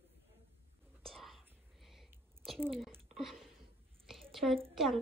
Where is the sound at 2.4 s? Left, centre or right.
Centre.